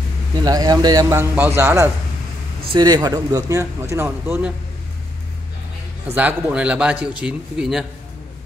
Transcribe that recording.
Nên là em đây em đang báo giá là CD hoạt động được nhé, nó chức năng hoạt động tốt nhé. Giá của bộ này là 3,9 triệu quý vị nhé.